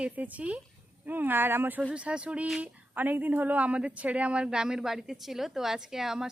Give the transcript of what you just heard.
এসেছি। আর আমার শ্বশুর শাশুড়ি অনেক দিন হলো আমাদের ছেড়ে আমার গ্রামের বাড়িতে ছিল, তো আজকে আমার।